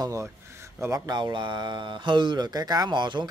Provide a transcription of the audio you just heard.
Mọi người. Rồi bắt đầu là hư rồi cái cá mò xuống.